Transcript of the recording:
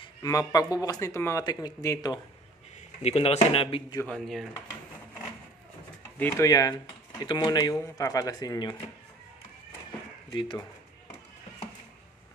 Pagbubukas nito mga technique dito, hindi ko na kasi nabidyohan yan. Dito yan. Ito muna yung kakalasin nyo. Dito.